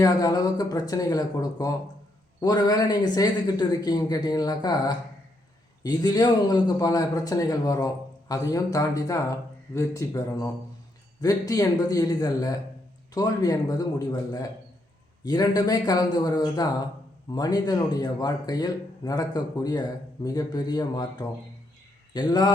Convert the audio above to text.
முடியாத அளவுக்கு பிரச்சனைகளை கொடுக்கும். ஒருவேளை நீங்கள் செய்துக்கிட்டு இருக்கீங்கன்னு கேட்டிங்கனாக்கா இதுலேயும் உங்களுக்கு பல பிரச்சனைகள் வரும். அதையும் தாண்டி தான் வெற்றி பெறணும். வெற்றி என்பது எளிதல்ல, தோல்வி என்பது முடிவல்ல. இரண்டுமே கலந்து வருவது தான் மனிதனுடைய வாழ்க்கையில் நடக்கக்கூடிய மிகப்பெரிய மாற்றம். எல்லா.